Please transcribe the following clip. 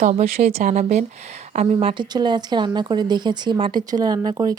তো অবশ্যই জানাবেন। আমি মাটির চুলায় আজকে রান্না করে দেখেছি। মাটির চুলায় রান্না করে।